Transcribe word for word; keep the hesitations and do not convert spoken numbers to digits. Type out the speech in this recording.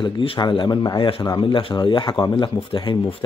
تجيش على الأمان معايا عشان اعمل لك، عشان اريحك واعمل لك مفتاحين، مفتاح.